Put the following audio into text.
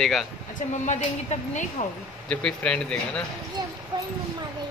देगा। अच्छा मम्मा देंगी तब नहीं खाओगी? जब कोई फ्रेंड देगा ना। जब कोई मम्मा देगा।